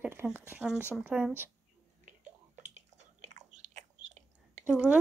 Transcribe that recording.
Get tingles from sometimes. They really